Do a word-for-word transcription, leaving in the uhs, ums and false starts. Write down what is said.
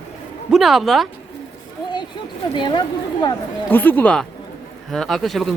Bu ne abla? O ekşi otu da diyorlar, kuzu kulağı da diyorlar. Kuzu kulağı. Ha, arkadaşlar bakın.